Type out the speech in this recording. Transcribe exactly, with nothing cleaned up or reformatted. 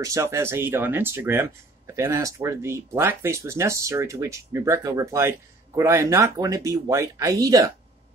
Herself as Aida on Instagram. A fan asked whether the blackface was necessary, to which Netrebko replied, quote, "I am not going to be white Aida."